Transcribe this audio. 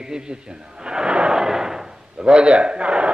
ဖြစ်ဖြစ်ချင်တာသဘောကျ။